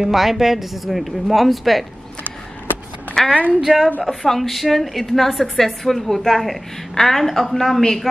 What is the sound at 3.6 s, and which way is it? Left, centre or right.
Speech, centre.